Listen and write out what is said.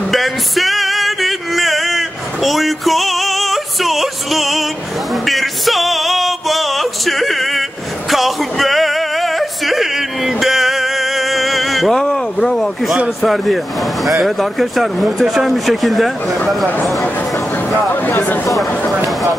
Ben seninle uykusuzluğum bir sabahçı kahvesinde. Bravo, bravo. Alkışlıyoruz Ferdi'yi. Evet arkadaşlar, muhteşem bir şekilde.